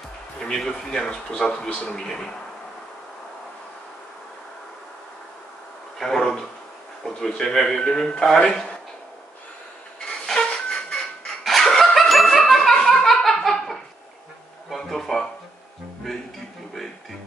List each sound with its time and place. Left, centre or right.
0.4 s a man's voice: centre
5.9 s a sound: centre
7.2 s a man's voice: centre
9.9 s train: centre
11.4 s laughter: centre
14.7 s a sound: centre